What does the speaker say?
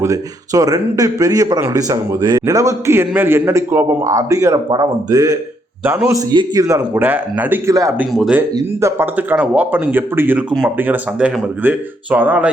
போது ஸோ ரெண்டு பெரிய படங்கள் ரிலீஸ் ஆகும்போது நிலவுக்கு என்மேல் என்னடி கோபம் அப்படிங்கிற படம் வந்து தனுஷ் இயக்கியிருந்தாலும் கூட நடிக்கலை அப்படிங்கும்போது இந்த படத்துக்கான ஓப்பனிங் எப்படி இருக்கும் அப்படிங்கிற சந்தேகம் இருக்குது. ஸோ அதனால்